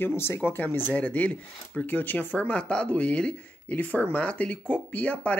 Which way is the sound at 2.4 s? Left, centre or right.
Centre.